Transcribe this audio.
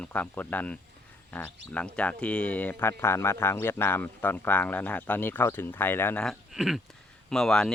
ความกดดัน หลังจากที่พัดผ่านมาทางเวียดนามตอนกลางแล้วนะฮะตอนนี้เข้าถึงไทยแล้วนะฮะ เมื่อวาน